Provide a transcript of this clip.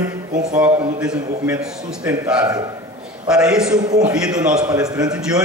Com foco no desenvolvimento sustentável. Para isso, convido o nosso palestrante de hoje,